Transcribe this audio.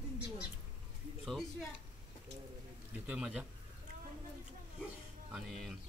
So घेतोय मजा आणि.